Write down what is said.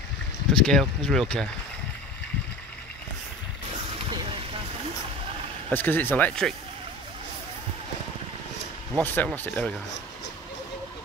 For scale, there's a real car. That's because it's electric. Lost it, there we go.